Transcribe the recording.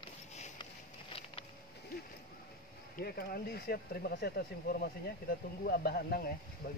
Ya Kang Andi siap, terima kasih atas informasinya. Kita tunggu Abah Anang ya sebagai